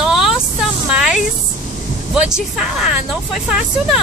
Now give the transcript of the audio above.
Nossa, mas vou te falar, não foi fácil não.